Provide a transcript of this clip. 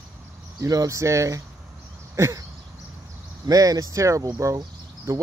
You know what I'm saying? Man, it's terrible, bro. The